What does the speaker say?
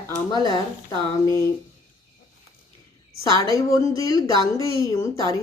அமலர் தாமே. சடை ஒன்றில் கங்கையையும்.